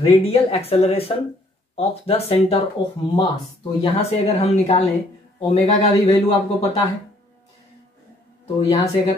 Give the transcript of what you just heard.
Radial acceleration of the centre of mass. तो यहां से अगर हम निकालें, ओमेगा का भी वैल्यू आपको पता है, तो यहां से अगर